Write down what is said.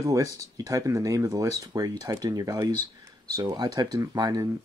The list, you type in the name of the list where you typed in your values. So I typed in mine in.